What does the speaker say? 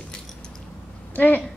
Eh.